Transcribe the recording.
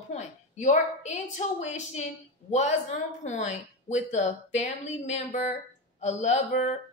Point. Your intuition was on point with a family member, a lover,